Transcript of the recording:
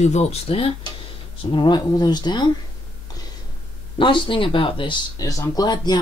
Volts there. So I'm going to write all those down. Nice thing about this is I'm glad the